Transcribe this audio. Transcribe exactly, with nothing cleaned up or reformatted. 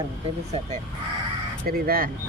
பெருசாக தெரியுதா?